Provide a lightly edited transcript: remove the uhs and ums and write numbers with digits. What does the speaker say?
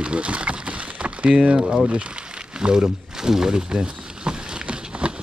Yeah, I'll just load them. Ooh, what is this?